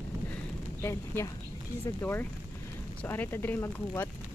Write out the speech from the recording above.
Then, yeah, this is the door. So, ari ta dire maghuwat.